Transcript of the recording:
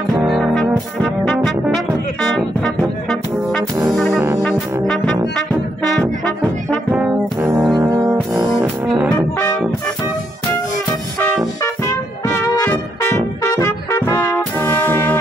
(no speech)